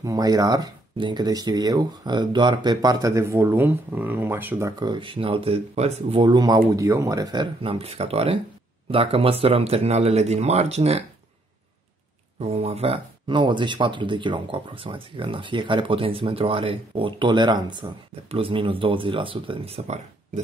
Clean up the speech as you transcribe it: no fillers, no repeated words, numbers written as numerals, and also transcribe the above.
Mai rar, din câte știu eu, doar pe partea de volum, nu mai știu dacă și în alte părți, volum audio mă refer, în amplificatoare. Dacă măsurăm terminalele din margine, vom avea 94 de kilo cu aproximativ, că fiecare potențiometru are o toleranță de plus minus 20%, mi se pare. De